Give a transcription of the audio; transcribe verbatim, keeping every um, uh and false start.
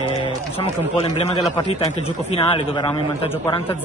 Diciamo che è un po' l'emblema della partita anche il gioco finale, dove eravamo in vantaggio quaranta.